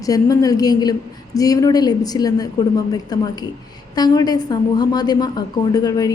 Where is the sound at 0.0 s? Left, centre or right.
Centre.